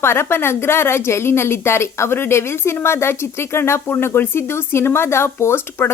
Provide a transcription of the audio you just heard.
ಪರಪ್ಪನ ಅಗ್ರಹಾರ ಜೈಲಿನಲ್ಲಿದ್ದಾರೆ. ಅವರು ಡೆವಿಲ್ ಸಿನಿಮಾದ ಚಿತ್ರೀಕರಣ ಪೂರ್ಣಗೊಳಿಸಿದ್ದು, ಸಿನಿಮಾದ ಪೋಸ್ಟ್.